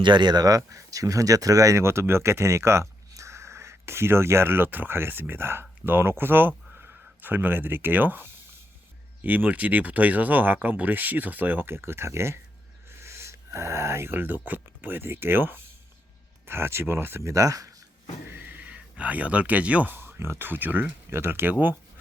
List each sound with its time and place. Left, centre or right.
0.0 s speech: right
13.0 s a sound: right
14.4 s speech: right
18.3 s speech: right
20.0 s speech: right